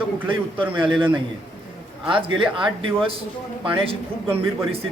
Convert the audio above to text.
कुठलंही उत्तर मिळालेलं नाही आहे. आज गेले 8 दिवस पाण्याची खूप गंभीर परिस्थिती.